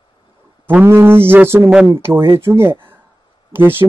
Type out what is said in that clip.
분명히 예수님은 교회 중에 계심.